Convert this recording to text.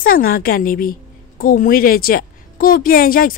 25ကတ်နေပြီ။ကိုမွေးတဲ့ကြက်ကိုပြန်ရိုက်။